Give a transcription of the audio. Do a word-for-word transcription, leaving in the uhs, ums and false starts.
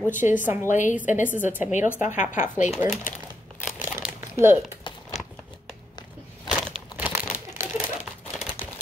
Which is some Lay's, and this is a tomato style hot pot flavor. Look.